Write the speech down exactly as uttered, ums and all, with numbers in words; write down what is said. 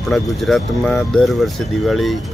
આપણા ગુજરાતમાં દર વર્ષે દિવાળી.